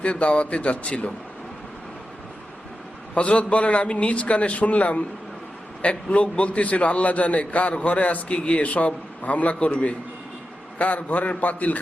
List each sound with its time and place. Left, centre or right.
0.0 s a man's voice: left
3.2 s a man's voice: left